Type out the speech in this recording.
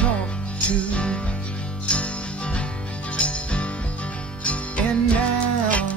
Talk to. And now.